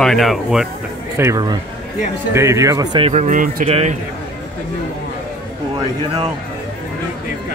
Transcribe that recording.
Find out what favorite room. Dave, you have a favorite room today? Boy, you know,